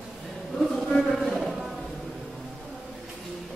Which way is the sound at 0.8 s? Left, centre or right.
Centre.